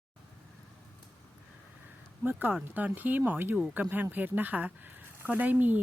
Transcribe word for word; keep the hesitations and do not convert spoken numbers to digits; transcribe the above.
เมื่อก่อนตอนที่หมออยู่กำแพงเพชรนะคะ ก็ได้มี